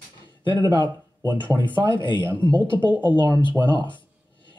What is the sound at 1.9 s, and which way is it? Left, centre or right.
Speech, left.